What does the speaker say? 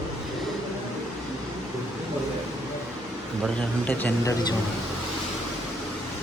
ഇവിടെ രണ്ട് ടെന്റ് അടിച്ചു.